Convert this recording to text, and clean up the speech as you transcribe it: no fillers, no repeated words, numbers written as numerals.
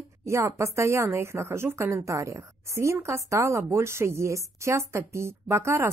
Я постоянно их нахожу в комментариях. Свинка стала больше есть, часто пить, бока.